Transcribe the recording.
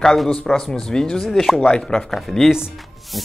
Dos próximos vídeos e deixa o like para ficar feliz. Me